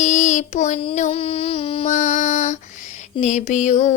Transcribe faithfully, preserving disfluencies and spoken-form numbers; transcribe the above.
പൊന്നുമ്മ. നബിയോ.